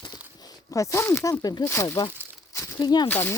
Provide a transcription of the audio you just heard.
ข่อยซังซังเป็นคือข่อยบ่ คือยามดำ